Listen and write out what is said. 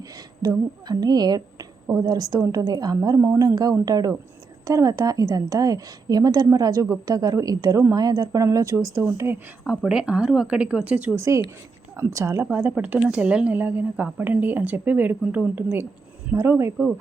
దొంగ అని ఓదారుస్తూ ఉంటుంది. అమర్ మౌనంగా ఉంటాడు. తర్వాత ఇదంతా యమధర్మరాజు గుప్తా గారు ఇద్దరు మాయాదర్పణంలో చూస్తూ ఉంటే అప్పుడే ఆరు అక్కడికి వచ్చి చూసి చాలా బాధపడుతున్న చెల్లెల్ని ఎలాగైనా కాపాడండి అని చెప్పి వేడుకుంటూ ఉంటుంది. మరోవైపు.